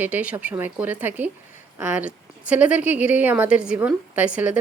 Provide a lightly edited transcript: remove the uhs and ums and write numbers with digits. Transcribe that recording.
সেটাই সবসময় করে থাকি। আর ছেলেদেরকে ঘিরেই আমাদের জীবন, তাই ছেলেদের।